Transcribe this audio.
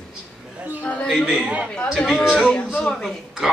Amen. To be chosen of God.